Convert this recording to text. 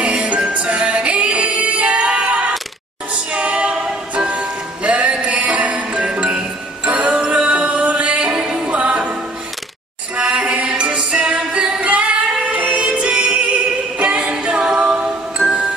In the tiny shells, lurking underneath the rolling water. My hand to something very deep and old.